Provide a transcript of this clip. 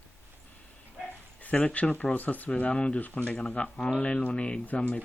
Selection process విధానం చూసుకుంటే కనుక ఆన్లైన్లోనే ఎగ్జామ్ అయితే.